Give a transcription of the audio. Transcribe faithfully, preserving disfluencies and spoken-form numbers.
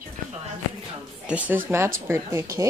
This is Matt's birthday cake.